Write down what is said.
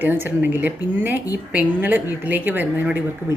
എന്ന് വെച്ചിട്ടുണ്ടെങ്കിൽ പിന്നെ ഈ പെങ്ങൾ വീട്ടിലേക്ക് വരുന്നതിനോട് ഇവർക്ക്